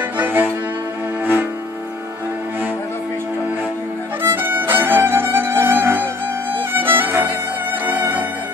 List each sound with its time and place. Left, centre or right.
0.2 s music: right
4.4 s music: right